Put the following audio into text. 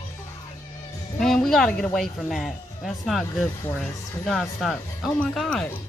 Man, we got to get away from that. That's not good for us. We got to stop. Oh my God.